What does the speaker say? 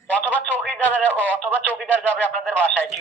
অথবা চৌকিদার যাবে আপনাদের বাসায়।